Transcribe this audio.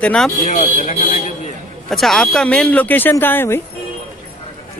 ना आप? तेलंगाना के भी है। अच्छा, आपका मेन लोकेशन कहाँ है भाई?